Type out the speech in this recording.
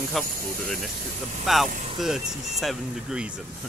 Uncomfortable doing this. It's about 37 degrees at the